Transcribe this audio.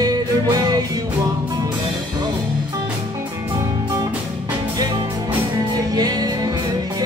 Any way you want, let it roll. Yeah, yeah.